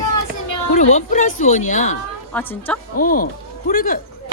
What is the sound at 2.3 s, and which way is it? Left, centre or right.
Speech, centre.